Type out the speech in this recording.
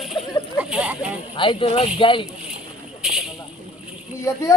5 ரூபாய் காலி. நீ எதையோ.